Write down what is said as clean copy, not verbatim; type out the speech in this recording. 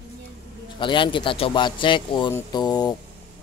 Sekalian kita coba cek untuk.